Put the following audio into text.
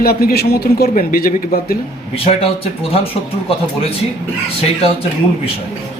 আপনি কি সমর্থন করবেন বিজেপিকে বাদ দিলে? বিষয়টা হচ্ছে প্রধান শত্রুর কথা বলেছি, সেইটা হচ্ছে মূল বিষয়।